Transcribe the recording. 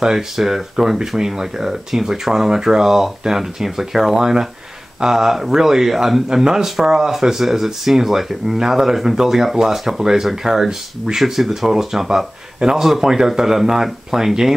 Thanks to going between like teams like Toronto, Montreal, down to teams like Carolina. Really, I'm not as far off as it seems like it. Now that I've been building up the last couple of days on cards, we should see the totals jump up. And also to point out that I'm not playing games.